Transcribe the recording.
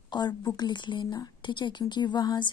और बुक लिख लेना, ठीक है, क्योंकि वहाँ से।